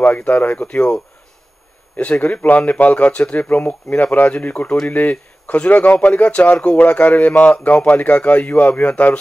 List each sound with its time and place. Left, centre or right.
0.0 s speech: left